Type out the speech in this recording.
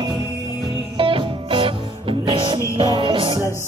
Než mý nohy se.